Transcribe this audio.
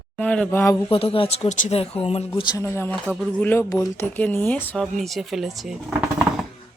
আমার বাবু কত কাজ করছে দেখো, আমার গুছানো জামা কাপড়গুলো বোল থেকে নিয়ে সব নিচে ফেলেছে।